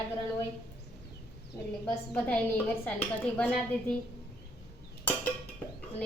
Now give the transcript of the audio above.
જાગરણ હોય એટલે બસ બધાયની મરચાંની કઢી બનાવી દીધી. અને